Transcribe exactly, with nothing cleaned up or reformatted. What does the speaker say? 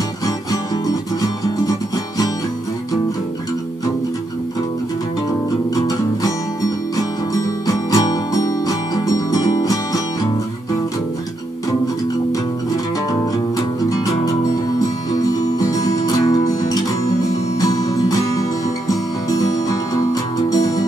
(no speech)